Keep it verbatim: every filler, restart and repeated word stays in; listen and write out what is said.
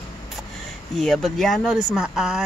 Yeah, but y'all notice my eyes.